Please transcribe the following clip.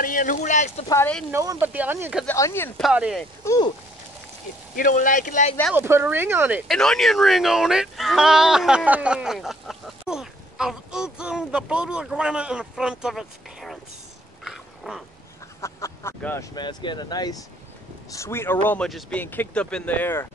And who likes to party? No one but the onion, because the onion party. Ooh, you don't like it like that? We'll put a ring on it. An onion ring on it. Of eating the baby iguana in front of its parents. Gosh, man, it's getting a nice, sweet aroma just being kicked up in the air.